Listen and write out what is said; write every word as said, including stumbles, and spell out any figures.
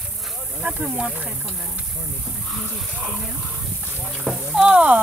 Un peu moins près quand même. Oh.